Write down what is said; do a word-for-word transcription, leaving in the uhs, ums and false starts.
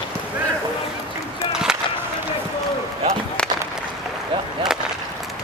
Ja. Ja, ja.